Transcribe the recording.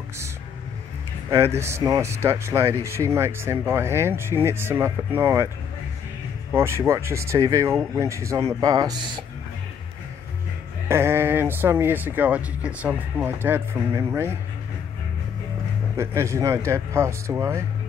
This nice Dutch lady, she makes them by hand. She knits them up at night while she watches TV or when she's on the bus. And some years ago I did get some from my dad from memory. But as you know, Dad passed away.